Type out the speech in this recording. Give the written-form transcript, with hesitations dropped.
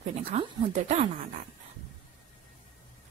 වෙනකන් හොඳට අනා ගන්න.